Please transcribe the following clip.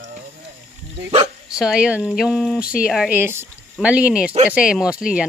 So ayun, yung CR is malinis kasi mostly yan.